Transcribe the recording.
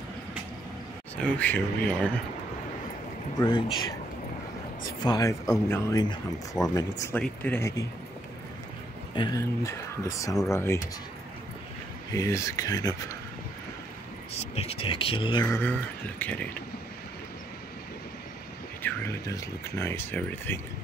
So here we are, the bridge. It's 5:09. I'm 4 minutes late today. And the sunrise is kind of spectacular. Look at it. It really does look nice, everything.